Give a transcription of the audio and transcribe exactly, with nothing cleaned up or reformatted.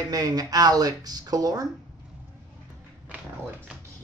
Lightning, Alex Killorn. Alex.